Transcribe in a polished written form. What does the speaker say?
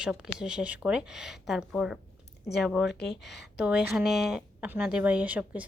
সব কিছু শেষ করে তারপর যাব আর কি। তো এখানে আপনাদের ভাইয়া সব কিছু।